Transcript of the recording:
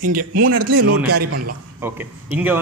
இங்கே மூணு இடத்துலையும் லோட் கேரி பண்ணலாம். ஓகே, இங்கே.